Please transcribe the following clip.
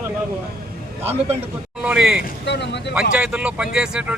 లోని పంచాయతీల్లో పనిచేసేటువంటి.